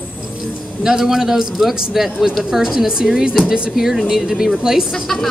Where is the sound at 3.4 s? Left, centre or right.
Right.